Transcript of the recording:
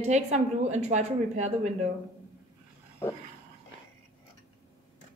Take some glue and try to repair the window.